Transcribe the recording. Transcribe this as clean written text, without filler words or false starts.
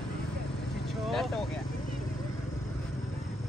Net हो गया।